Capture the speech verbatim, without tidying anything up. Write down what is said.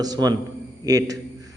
One eight.